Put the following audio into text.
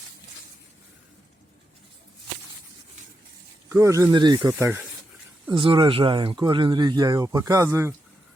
Кожен рік отак з урожаєм. Кожен рік я його показую.